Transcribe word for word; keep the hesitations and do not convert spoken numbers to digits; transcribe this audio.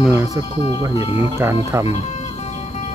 เมื่อสักครู่ก็เห็นการทำ